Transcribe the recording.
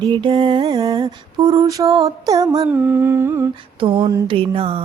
புருஷோத்தமன் தோன்றினான்.